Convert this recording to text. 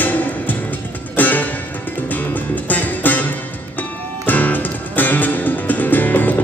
(no speech)